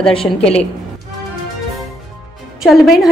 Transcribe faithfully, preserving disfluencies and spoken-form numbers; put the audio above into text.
मार्गदर्शन केले. चलवेन.